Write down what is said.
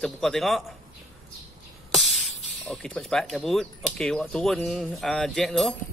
Kita buka tengok. Okey, cepat-cepat cabut. Okey, awak turun jack tu.